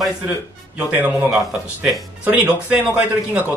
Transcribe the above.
売する予定のものがあったとして、それに6000円の買取金額を